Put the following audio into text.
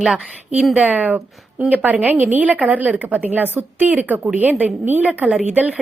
இங்க பாருங்க, இங்க நீல கலர்ல இருக்கு பாத்தீங்களா, சுத்தி இருக்கக்கூடிய இந்த நீல கலர் இதழ்கள்.